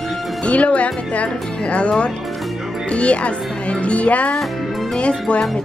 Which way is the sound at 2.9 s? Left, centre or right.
Left.